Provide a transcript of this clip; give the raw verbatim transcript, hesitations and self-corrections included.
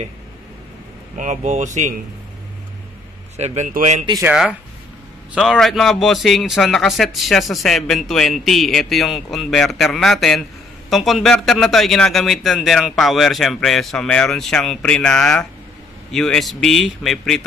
Mga bossing. seven twenty siya. So alright mga bossing, so nakaset siya sa seven twenty. Ito yung converter natin. Tong converter na to ay ginagamitan din ng power syempre. So meron siyang free na U S B, may free.